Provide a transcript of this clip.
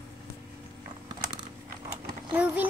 Moving.